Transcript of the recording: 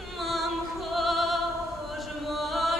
Мамко ж.